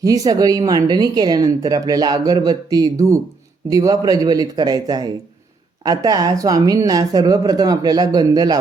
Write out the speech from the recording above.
ही सगळी मांडणी केल्यानंतर आपल्याला अगरबत्ती, धूप, दिवा प्रज्वलित करायचा आहे. आता स्वामींना सर्वप्रथम आपल्याला गंध लावायचा.